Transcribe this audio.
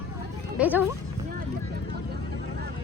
બે જવું.